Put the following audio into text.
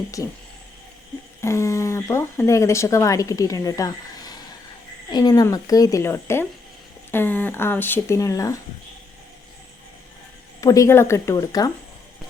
അപ്പോൾ അത് ഏകദേശമൊക്കെ വാടി കിട്ടിയിട്ടുണ്ട് കേട്ടോ. ഇനി നമുക്ക് ഇതിലോട്ട് ആവശ്യത്തിനുള്ള പൊടികളൊക്കെ ഇട്ട് കൊടുക്കാം.